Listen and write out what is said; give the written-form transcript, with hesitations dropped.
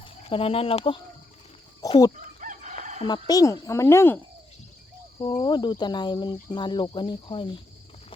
เวลานั้นเราก็ ขุด เอามาปิ้ง เอามานึ่ง โอ้ดูตะไนมันมาหลกอันนี้ค่อยนี่